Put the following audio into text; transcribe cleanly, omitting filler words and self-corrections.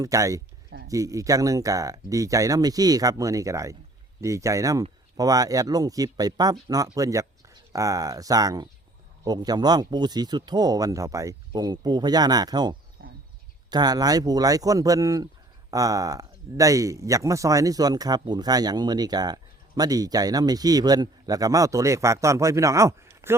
ไกล ค่ะ อีกอย่างหนึ่งก็ดีใจนำแม่ชีครับมื้อนี้ก็ได้ดีใจนำเพราะว่าแอดลงคลิปไปปั๊บเนาะเพื่อนอยาก สร้าง องค์จำลองปู่ศรีสุทโธวันต่อไป องค์ปู่พญานาคเฮา ค่ะ ก็หลายผู้หลายคนเพิ่น ได้อยากมาซอยในส่วนค่าปูนค่าหยังมื้อนี้ก็มาดีใจนำแม่ชีเพิ่นแล้วก็มาเอาตัวเลขฝากต้อนพ่อพี่น้องเอ้าคือ